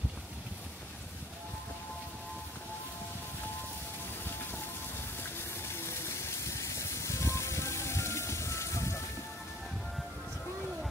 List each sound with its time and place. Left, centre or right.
5.8 s music: left